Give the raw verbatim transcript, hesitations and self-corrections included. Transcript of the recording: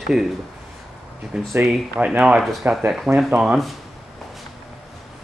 Tube. You can see right now I've just got that clamped on.